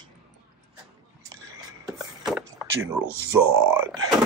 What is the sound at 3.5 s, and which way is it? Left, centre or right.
Groan, right.